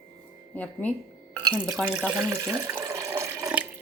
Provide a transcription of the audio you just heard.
यात मी थंड पाणी टाकून घेते.